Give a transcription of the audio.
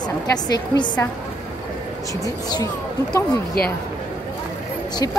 Ça me casse les couilles, ça. Je suis tout le temps vulgaire. Je sais pas.